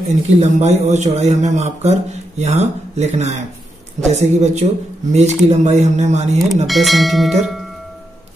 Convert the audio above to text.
इनकी लंबाई और चौड़ाई हमें मापकर यहाँ लिखना है। जैसे कि बच्चों, मेज की लंबाई हमने मानी है 90 सेंटीमीटर।